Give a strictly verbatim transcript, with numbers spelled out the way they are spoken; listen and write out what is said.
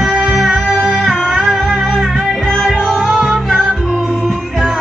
Larong.